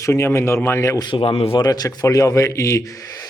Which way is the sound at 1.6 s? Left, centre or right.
Left.